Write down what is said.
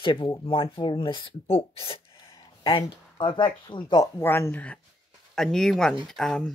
Several mindfulness books, and I've actually got one, a new one.